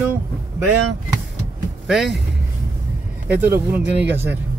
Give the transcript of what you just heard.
Vean, ve, esto es lo que uno tiene que hacer.